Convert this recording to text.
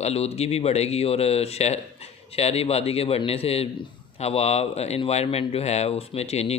आलूदगी भी बढ़ेगी और शहरी आबादी के बढ़ने से हवा, इन्वायरमेंट जो है उसमें चेंजिंग।